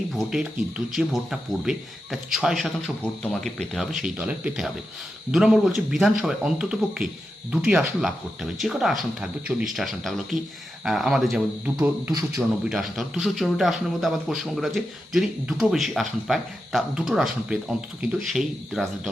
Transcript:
ভোটের কিন্তু যে ভোটটা পড়বে তার 6% ভোট তোমাকে পেতে হবে, সেই দলের পেতে হবে। 2 নম্বর বলছে বিধানসভায় অন্ততপক্ষে দুটি আসন লাভ করতে হবে। যে কটা আসন থাকবে, 40টা আসন থাকলো কি আমাদের যেমন 294টা আসন থাকলো, 294টা আসনের মধ্যে আমাদের পশ্চিমবঙ্গ রাজ্যে যদি দুটো বেশি আসন পায়, তা দুটোর আসন পেয়ে অন্তত কিন্তু সেই রাজনৈতিক দল।